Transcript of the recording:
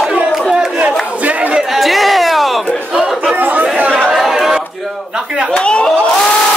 Dang it! Damn! Knock it out. Knock it out. Oh!